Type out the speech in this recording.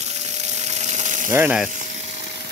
Very nice.